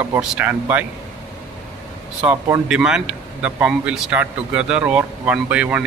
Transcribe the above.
Or standby. So upon demand, the pump will start together or one by one.